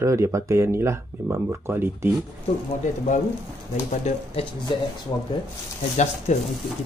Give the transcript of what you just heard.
Dia pakai yang ni lah, memang berkualiti. Untuk model terbaru daripada HZX Walker, adjuster untuk.